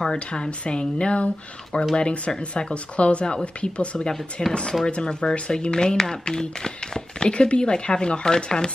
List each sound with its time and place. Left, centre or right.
0.0 s speech: left
4.4 s speech: left
7.2 s speech: left